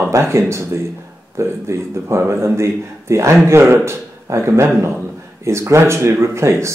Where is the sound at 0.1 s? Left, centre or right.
Right.